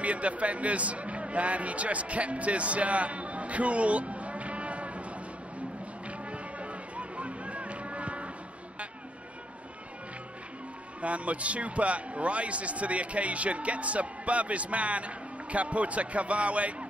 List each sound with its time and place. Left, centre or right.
0.0 s speech: right
6.0 s music: right
11.0 s a man's voice: right